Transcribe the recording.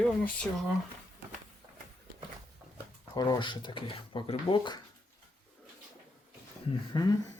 Дивимося його. Хороший такий погребок. Угу.